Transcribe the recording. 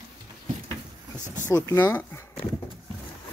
Got some slip knot.